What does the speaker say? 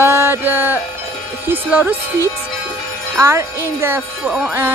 His lotus feet are in the